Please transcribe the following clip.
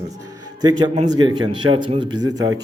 Tek yapmanız gereken şartımız bizi takip.